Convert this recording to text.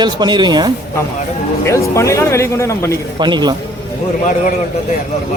Sales பண்ணிடுவீங்க? ஆமாம், sales பண்ணிடலாம், வெளியே கொண்டு போய் நம்ம பண்ணிக்கலாம். பண்ணிக்கலாம். 100 மாடு கூட கொண்டு வந்து 200.